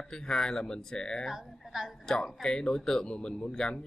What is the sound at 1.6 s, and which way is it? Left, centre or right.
Speech, centre.